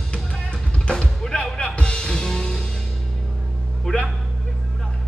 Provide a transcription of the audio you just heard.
Udah. Udah.